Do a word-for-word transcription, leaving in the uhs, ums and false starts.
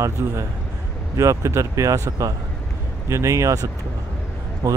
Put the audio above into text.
आरज़ू है जो आपके दर पे आ सका, जो नहीं आ सकता। मगर।